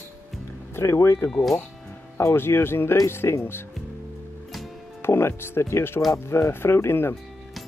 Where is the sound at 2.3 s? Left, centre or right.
Left.